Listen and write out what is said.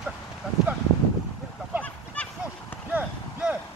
La slash, la passe, gauche, bien, bien.